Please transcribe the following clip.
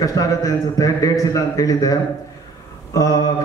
ಕಷ್ಟ ಆಗುತ್ತೆ ಅನ್ಸುತ್ತೆ, ಡೇಟ್ಸ್ ಇಲ್ಲ ಅಂತ ಹೇಳಿದ್ದೆ.